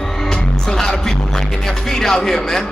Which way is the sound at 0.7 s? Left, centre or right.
Centre.